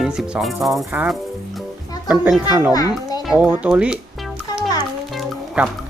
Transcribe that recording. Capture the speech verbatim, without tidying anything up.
มี สิบสอง ซองครับ มันเป็นขนมโอโตริ ข้างหลัง กับ